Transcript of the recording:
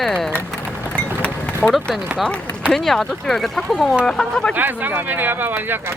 어렵다니까. 괜히 아저씨가 이렇게 탁구공을 한 사발씩 주는 게 아니야.